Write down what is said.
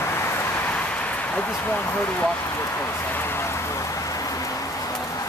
I just want her to walk in your place. I don't want her to do anything.